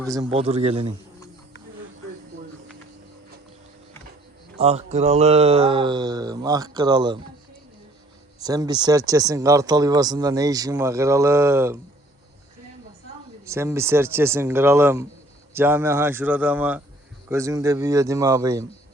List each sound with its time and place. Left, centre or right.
0.0 s speech: centre
4.5 s speech: centre
8.4 s speech: centre
13.4 s speech: centre